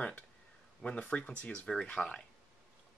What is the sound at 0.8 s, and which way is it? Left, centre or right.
Speech, left.